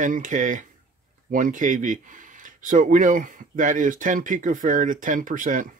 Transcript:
10K, 1 kV. So we know that is 10 picofarad at 10%.